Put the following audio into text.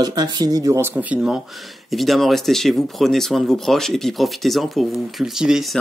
Infini durant ce confinement. Évidemment, restez chez vous, prenez soin de vos proches et puis profitez-en pour vous cultiver. C'est